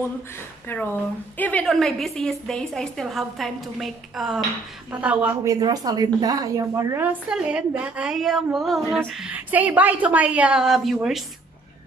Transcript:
Pero even on my busiest days, I still have time to make patawa with Rosalinda. Ayamor, Rosalinda, Ayamor. Say bye to my viewers.